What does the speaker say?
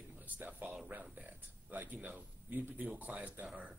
Stigmas that follow around that. Like, you know, people, clients that are